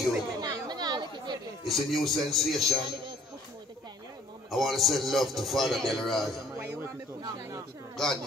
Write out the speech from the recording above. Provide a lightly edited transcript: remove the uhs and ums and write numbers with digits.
It's a new sensation. I want to send love to Father Delroy. God.